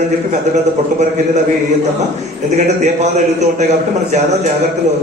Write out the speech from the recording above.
అని చెప్పి పెద్ద పెద్ద బుట్ట బరికెళ్ళి అవి వేయద్దమ్మా. ఎందుకంటే దీపాలు వెలుగుతూ ఉంటాయి కాబట్టి మనం చాలా జాగ్రత్తలు.